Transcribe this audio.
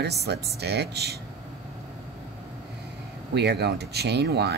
A slip stitch. We are going to chain 1.